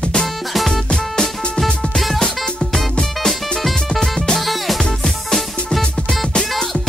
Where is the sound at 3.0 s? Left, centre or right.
Centre.